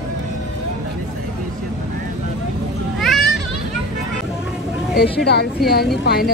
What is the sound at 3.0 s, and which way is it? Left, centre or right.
Children playing, centre.